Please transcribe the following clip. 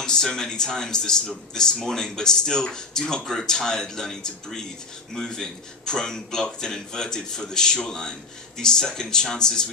So many times this morning, but still do not grow tired learning to breathe, moving, prone, blocked and inverted for the shoreline. These second chances we